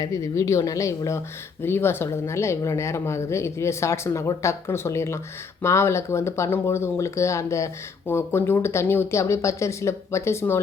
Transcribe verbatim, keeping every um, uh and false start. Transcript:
இது வீடியோனால இவ்வளோ விரிவாக சொல்கிறதுனால இவ்வளோ நேரம் ஆகுது. இதுவே ஷார்ட்ஸ்னால் கூட டக்குன்னு சொல்லிடலாம். மாவிளக்கு வந்து பண்ணும்பொழுது உங்களுக்கு அந்த கொஞ்சோண்டு தண்ணி ஊற்றி அப்படியே பச்சரிசியில் பச்சரிசி மாவில்.